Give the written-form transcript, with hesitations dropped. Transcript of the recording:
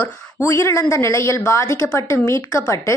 உயிரிழந்த நிலையில் பாதிக்கப்பட்டு மீட்கப்பட்டு.